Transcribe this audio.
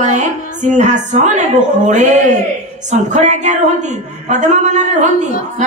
ସିଂହାସନ ଗୋ କୋଳେ। ଶଙ୍ଖରେ ଆଜ୍ଞା ରୁହନ୍ତି, ପଦ୍ମବନରେ ରୁହନ୍ତି।